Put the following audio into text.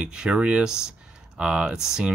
Curious. It seems.